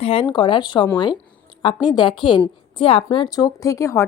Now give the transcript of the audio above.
ধ্যান করার সময় আপনি দেখেন যে আপনার চোখ থেকে।